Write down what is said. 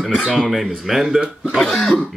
And the song name is Manda. Oh,